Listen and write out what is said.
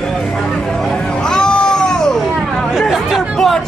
Oh! Mr. Butch.